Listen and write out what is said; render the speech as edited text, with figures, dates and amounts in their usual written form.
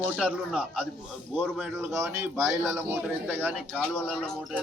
మోటార్లు ఉన్నా అది బోరు మోటార్లు కానీ, బాయిలలో మోటార్ ఎత్తే కానీ, కాలువలలో మోటార్.